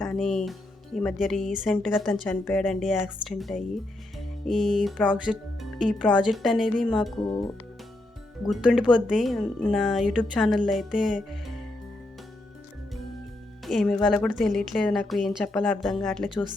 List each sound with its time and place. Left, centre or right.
0.0 s a woman's voice: centre
8.4 s a woman's voice: centre
13.7 s a woman's voice: centre